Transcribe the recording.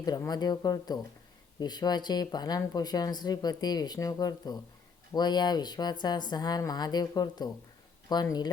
ब्रह्मदेव करतो. विश्वाचे पालनपोषण श्रीपती विष्णू करतो व या विश्वाचा संहार महादेव करतो. पण.